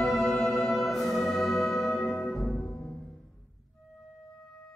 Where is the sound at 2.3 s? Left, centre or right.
Centre.